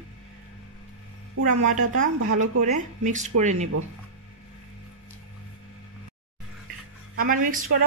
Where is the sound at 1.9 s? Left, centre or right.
Right.